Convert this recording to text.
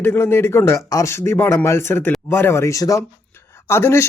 നേടിക്കൊണ്ട് അർഷ്ദീപാണ് മത്സരത്തിൽ വരവറിയിച്ചത്. അതിനുശേഷം.